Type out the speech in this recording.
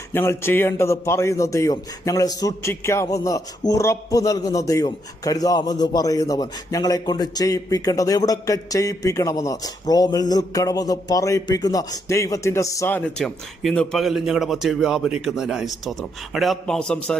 ഞങ്ങൾ ചെയ്യേണ്ടത് പറയുന്ന ദൈവം, ഞങ്ങളെ സൂക്ഷിക്കാമെന്ന് ഉറപ്പ് നൽകുന്ന ദൈവം, കരുതാമെന്ന് പറയുന്നവൻ, ഞങ്ങളെക്കൊണ്ട് ചെയ്യിപ്പിക്കേണ്ടത് എവിടൊക്കെ ചെയ്യിപ്പിക്കണമെന്ന്, റോമിൽ നിൽക്കണമെന്ന് പറയിപ്പിക്കുന്ന ദൈവത്തിന്റെ സാന്നിധ്യം ഇന്ന് പകലിൽ ഞങ്ങളുടെ മധ്യേ വ്യാപരിക്കുന്നതിനായി സ്തോത്രം. അവിടെ ആത്മാവ് സംസാരിക്കും.